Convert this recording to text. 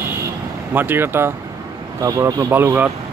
মাটিকাটা, তারপর আপনার বালুঘাট।